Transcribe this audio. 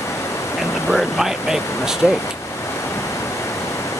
And the bird might make a mistake.